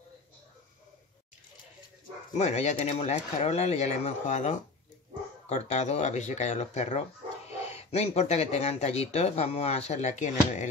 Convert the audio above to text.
Bueno, ya tenemos la escarola, ya la hemos enjuagado, cortado, a ver si caen los perros. No importa que tengan tallitos, vamos a hacerla aquí en